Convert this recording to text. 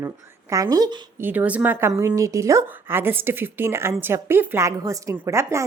కానీ ఈరోజు మా కమ్యూనిటీలో ఆగస్ట్ 15 అని చెప్పి ఫ్లాగ్ హోస్టింగ్ కూడా ప్లాన్.